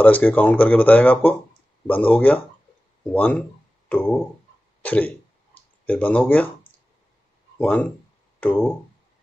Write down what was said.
इसके काउंट करके बताएगा आपको। बंद हो गया, 1 2 3, फिर बंद हो गया, 1 2।